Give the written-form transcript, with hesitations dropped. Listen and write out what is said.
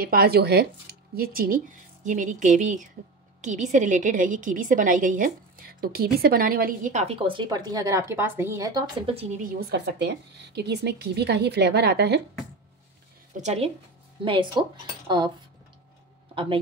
मेरे पास जो है ये चीनी, ये मेरी कीवी से रिलेटेड है, ये कीवी से बनाई गई है। तो कीवी से बनाने वाली ये काफ़ी कॉस्टली पड़ती है, अगर आपके पास नहीं है तो आप सिंपल चीनी भी यूज़ कर सकते हैं, क्योंकि इसमें कीवी का ही फ्लेवर आता है। तो चलिए मैं इसको अब मैं।